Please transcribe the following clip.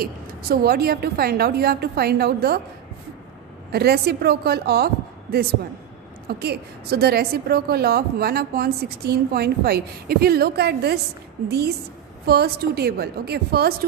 So what you have to find out? You have to find out the reciprocal of this one. Okay, so the reciprocal of 1 upon 16.5. If you look at this, these first two table, okay, first two